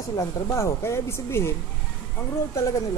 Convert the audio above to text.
Silang trabaho. Kaya ibig sabihin, ang role talaga nila.